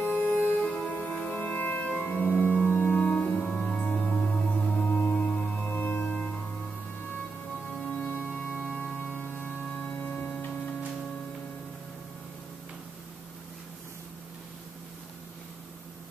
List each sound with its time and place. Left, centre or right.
0.0 s music: left
0.6 s music: left
4.8 s music: left
7.9 s music: left
8.5 s organ: centre; by 10.3 s left
10.4 s music: left